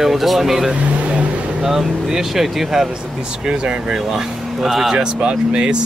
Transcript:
We'll just remove it. The issue I do have is that these screws aren't very long. The ones we just bought from Ace.